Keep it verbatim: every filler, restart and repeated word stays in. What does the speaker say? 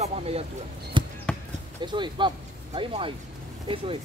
Vamos a media altura. Eso es, vamos. Caímos ahí. Eso es.